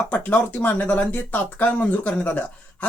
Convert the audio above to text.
पटलावरती मांडण्यात आला आणि ते तात्काळ मंजूर करण्यात आलं. हा.